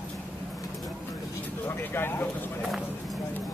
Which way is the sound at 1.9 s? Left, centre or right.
Left.